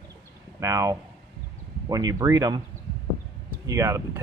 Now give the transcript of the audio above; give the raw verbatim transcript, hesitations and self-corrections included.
Now, when you breed them, you got a